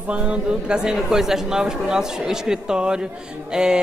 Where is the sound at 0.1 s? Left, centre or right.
Centre.